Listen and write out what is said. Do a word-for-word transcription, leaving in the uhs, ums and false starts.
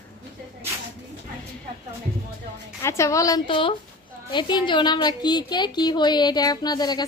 বিশেষ একটা দিন, হাসি ঠাট্টা, অনেক মজা, অনেক। আচ্ছা বলেন তো, এই তিনজন আমরা কি কে কি হই, এটা আপনাদের কাছে।